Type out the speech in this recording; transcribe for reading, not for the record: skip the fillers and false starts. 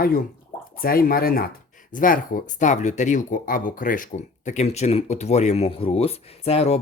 Цей маринад. Зверху ставлю тарілку або кришку, таким чином утворюємо груз. Це робить.